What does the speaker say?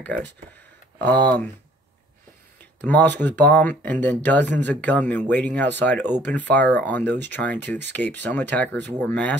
Guys. The mosque was bombed, and then dozens of gunmen waiting outside opened fire on those trying to escape. Some attackers wore masks.